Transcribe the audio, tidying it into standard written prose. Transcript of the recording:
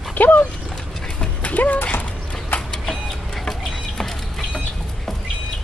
Come on. Come on.